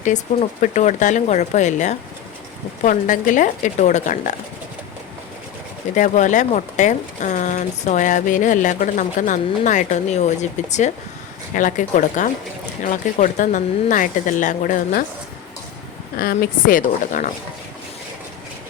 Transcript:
Teaspoon ഉപ്പിട്ട് കൊടുത്താലും കുഴപ്പമില്ല. ഉപ്പുണ്ടെങ്കിൽ ഇട്ട് കൊടുക്കണ്ട. ഇതേപോലെ മുട്ടയും സോയാബീനും എല്ലാം കൂടെ നമുക്ക് നന്നായിട്ടൊന്ന് യോജിപ്പിച്ച് ഇളക്കി കൊടുക്കാം. ഇളക്കി കൊടുത്ത് നന്നായിട്ട് ഇതെല്ലാം കൂടെ ഒന്ന് മിക്സ് ചെയ്ത് കൊടുക്കണം.